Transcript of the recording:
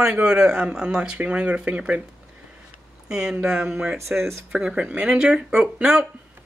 Want to go to unlock screen, want to go to fingerprint, and where it says fingerprint manager. Oh, no!